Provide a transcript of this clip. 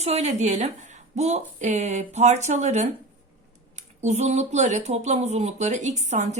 Şöyle diyelim. Bu parçaların uzunlukları, toplam uzunlukları x santim.